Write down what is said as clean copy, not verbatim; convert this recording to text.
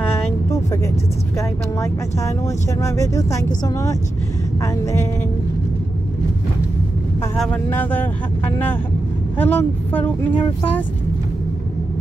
And don't forget to subscribe and like my channel and share my video. Thank you so much. And then I have another, how long for opening our fast?